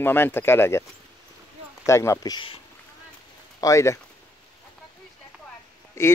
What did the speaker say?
Ma mentek eleget. Tegnap is. Ajde.